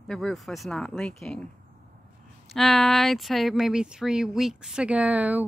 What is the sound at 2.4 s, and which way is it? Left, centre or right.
Speech, centre.